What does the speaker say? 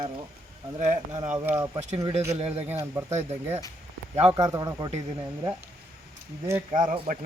Car ಅಂದರೆ ನಾನು ಆಗ ಫಸ್ಟಿನ ವೀಡಿಯೋದಲ್ಲಿ ಹೇಳ್ದಂಗೆ, ನಾನು ಬರ್ತಾ ಇದ್ದಂಗೆ ಯಾವ ಕಾರ್ ತೊಗೊಂಡು ಕೊಟ್ಟಿದ್ದೀನಿ ಅಂದರೆ ಇದೇ ಕಾರು. ಬಟ್.